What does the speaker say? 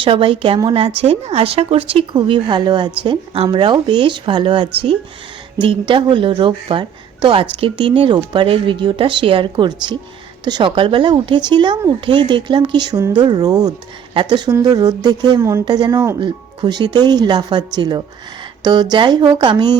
সবাই কেমন আছেন? আশা করছি খুবই ভালো আছেন। আমরাও বেশ ভালো আছি। দিনটা হলো রোববার, তো আজকের দিনে রোববারের ভিডিওটা শেয়ার করছি। তো সকালবেলা উঠেছিলাম, উঠেই দেখলাম কি সুন্দর রোদ। এত সুন্দর রোদ দেখে মনটা যেন খুশিতেই লাফাচ্ছিল। তো যাই হোক, আমি